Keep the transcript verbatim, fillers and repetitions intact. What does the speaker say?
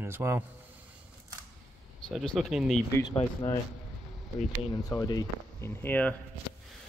As well. So just looking in the boot space now, very clean and tidy in here.